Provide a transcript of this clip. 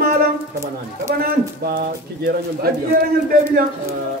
Malaŋ. Saba naani. Saba naani. Ba Kijera ɲolu bee bi jaŋ. Ba Kijera ɲolu bee bi jaŋ.